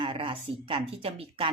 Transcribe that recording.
ราศีกันที่จะมีการ